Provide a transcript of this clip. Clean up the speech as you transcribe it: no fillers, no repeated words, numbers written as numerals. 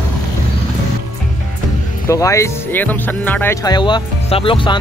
तो गाइस एकदम सन्नाटा है छाया हुआ, सब लोग शांत।